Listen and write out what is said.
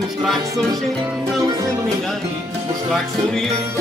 Mostrar que sou gente, não sendo ninguém, mostrar que sou livre.